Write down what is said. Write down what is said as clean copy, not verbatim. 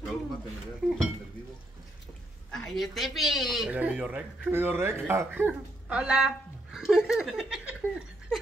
Ay, Estefi. El de Videorec. Videorec. Hola.